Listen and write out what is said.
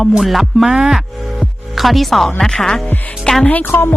อมูลลับมาก ข้อที่ 2 นะคะ การให้ข้อมูล